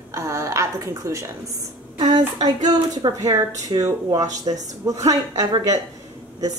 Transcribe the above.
at the conclusions. As I go to prepare to wash this, will I ever get this